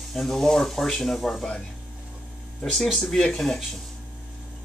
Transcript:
And the lower portion of our body. There seems to be a connection.